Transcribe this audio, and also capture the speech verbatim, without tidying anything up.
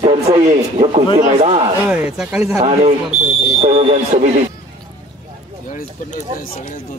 त्यांचंही हे कुस्ती मैदान सकाळी आणि संयोजन समिती.